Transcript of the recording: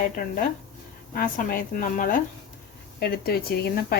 ആയിട്ടുണ്ട്. ആ സമയത്ത് നമ്മൾ എടുത്തു വെച്ചിരിക്കുന്ന.